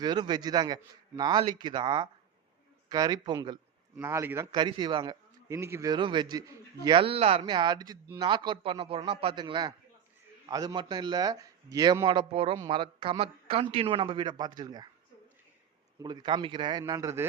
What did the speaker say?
வெறும் வெஜ்ஜு தாங்க. நாளைக்கு தான் கறி பொங்கல், நாளைக்கு தான் கறி செய்வாங்க. இன்னைக்கு வெறும் வெஜ்ஜு. எல்லாருமே அடித்து நாக் அவுட் பண்ண போகிறோன்னா பார்த்துங்களேன். அது மட்டும் இல்லை, கேம் ஆட போகிறோம். மறக்காமல் கண்டினியூவாக நம்ம வீடை பார்த்துட்டு இருங்க. உங்களுக்கு காமிக்கிறேன் என்னன்றது.